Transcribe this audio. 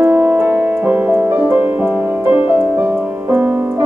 (no speech)